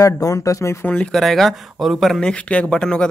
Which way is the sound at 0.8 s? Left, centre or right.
Left.